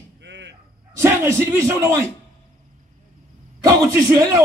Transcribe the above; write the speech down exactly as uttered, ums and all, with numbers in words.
Senga sini bisa na wai. Kau ko Jisu ele.